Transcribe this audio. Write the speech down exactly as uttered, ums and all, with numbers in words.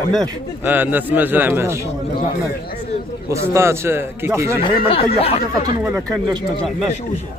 عماش. آه الناس ما جامعش. ما زعماش. وسطات كي كيجي. بهيمة نقية حقيقة ولا كان الناس ما زعماش.